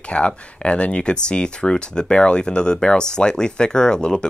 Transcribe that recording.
Cap, and then you could see through to the barrel, even though the barrel's slightly thicker, a little bit